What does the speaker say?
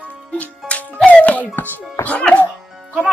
Come out. Come out.